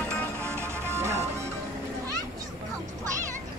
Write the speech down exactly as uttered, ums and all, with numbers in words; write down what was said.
Can't you compare?